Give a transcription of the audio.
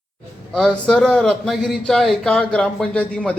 Sir, रत्नागिरीच्या एका ग्रामपंचायतीमध्ये.